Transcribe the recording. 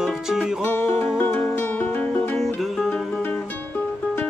Partirons nous deux.